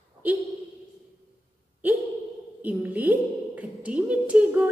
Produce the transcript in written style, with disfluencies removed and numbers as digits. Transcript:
इ इमली खट्टी मीठी।